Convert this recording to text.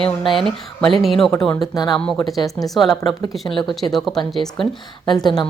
ఉన్నాయని మళ్ళీ నేను ఒకటి వండుతున్నాను, అమ్మ ఒకటి చేస్తుంది. సో అలా అప్పుడప్పుడు కిచెన్లోకి వచ్చి ఏదో ఒక పని చేసుకుని వెళ్తున్నాం.